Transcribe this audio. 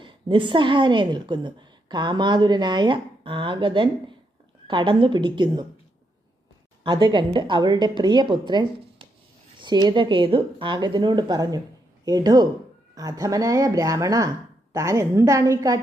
നിസ്സഹായനായി നിൽക്കുന്നു. കാമാതുരനായ ആഗതൻ കടന്നു പിടിക്കുന്നു. അത് കണ്ട് അവളുടെ പ്രിയപുത്രൻ ശ്വേതകേതു ആഗതനോട് പറഞ്ഞു, എടോ അധമനായ ബ്രാഹ്മണ, താൻ എന്താണ് ഈ കാട്ടി?